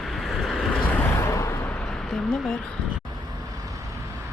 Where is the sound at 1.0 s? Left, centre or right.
Left.